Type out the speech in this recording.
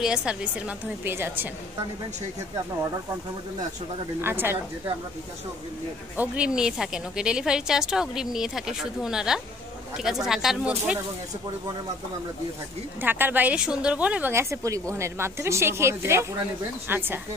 Courier সার্ভিসের মাধ্যমে পেয়ে যাচ্ছেন। নেবেন সেই ক্ষেত্রে আপনার অর্ডার কনফার্মের জন্য 100 টাকা ডেলিভারি চার্জ, যেটা আমরা বিকাশে অগ্রিম নিয়ে থাকি। অগ্রিম নিয়ে থাকেন। ওকে, ডেলিভারি চার্জটা অগ্রিম নিয়ে থাকে শুধু ওনারা। ঠিক আছে, ঢাকার মধ্যে এবং এসে পরিবহনের মাধ্যমে আমরা দিয়ে থাকি। ঢাকার বাইরে সুন্দরবন এবং এসে পরিবহনের মাধ্যমে। সেক্ষেত্রে আপনারা নেবেন, সেই ক্ষেত্রে।